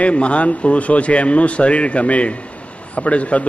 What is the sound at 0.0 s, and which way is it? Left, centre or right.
Speech, left.